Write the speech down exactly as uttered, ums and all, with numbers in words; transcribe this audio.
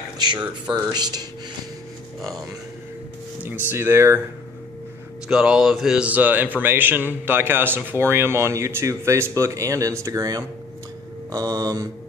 The shirt first. Um, you can see there, it's got all of his uh, information, Diecast Emporium on YouTube, Facebook, and Instagram. Um,